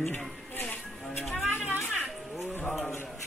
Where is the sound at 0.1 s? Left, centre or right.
Left.